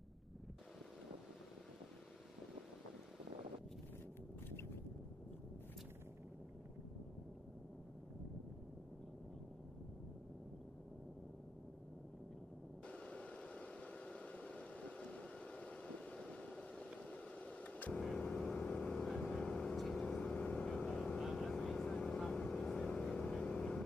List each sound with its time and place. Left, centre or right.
12.8 s a sound: centre
17.9 s vehicle: centre
18.6 s vehicle: left
18.9 s vehicle: centre
20.3 s vehicle: centre